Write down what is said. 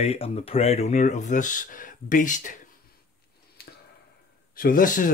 I am the proud owner of this beast. So this is